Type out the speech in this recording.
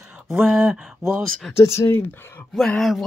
Where was the team? Where